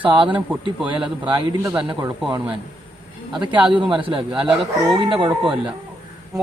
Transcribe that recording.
സാധനം പൊട്ടിപ്പോയാൽ അത് ബ്രൈഡിന്റെ തന്നെ കുഴപ്പമാണ് മാൻ. അതൊക്കെ ആദ്യം ഒന്ന് മനസ്സിലാക്കുക, അല്ലാതെ ഫ്രോഗിന്റെ കുഴപ്പമല്ല.